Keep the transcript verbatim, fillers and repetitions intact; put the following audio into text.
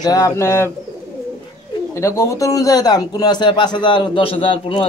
এটা আপনার এটা কবুতর অনুযায়ী দাম, কোনো আছে পাঁচ হাজার, দশ হাজার, পনেরো।